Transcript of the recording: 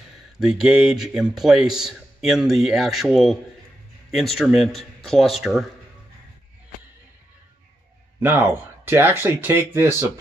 The gauge in place in the actual instrument cluster. Now, to actually take this